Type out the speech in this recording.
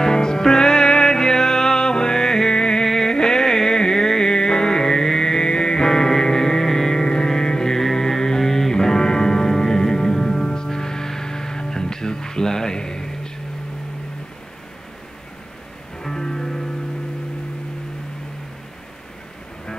Spread your wings and took flight.